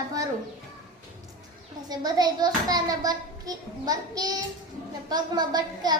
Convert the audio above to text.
ભરું. પછી બધા દોસ્તારને બરકી બરકી ને પગમાં બટકા.